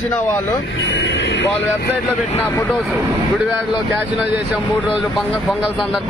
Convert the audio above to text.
వాళ్ళు వెబ్సైట్ లో పెట్టిన ఫొటోస్, గుడివాడలో క్యాసినో చేసాం 3 రోజులు పొంగల్ సందర్భంగా.